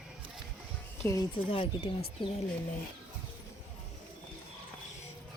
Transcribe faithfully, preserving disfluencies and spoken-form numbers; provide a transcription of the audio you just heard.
केळीचं झाड किती मस्त झालेलं आहे.